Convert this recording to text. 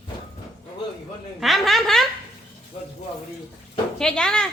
มาเพิ่มอีกคนหนึ่ง ห้าม ห้าม ห้าม รถทัวร์พอดี เฮ็ดหยังนะ